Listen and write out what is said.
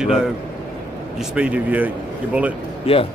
You know your speed of your bullet. Yeah.